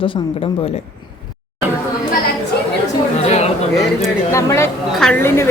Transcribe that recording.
സങ്കടം പോലെ. നമ്മൾ കള്ളിന്.